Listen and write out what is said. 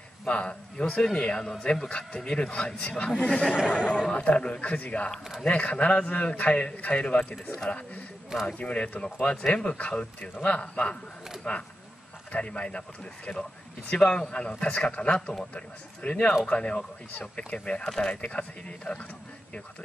まあ、要するに全部買ってみるのが一番当たるくじがね、必ず買えるわけですから、まあ、ギムレットの子は全部買うっていうのが、まあ当たり前なことですけど、一番確かかなと思っております。それにはお金を一生懸命働いて稼いでいただくということ。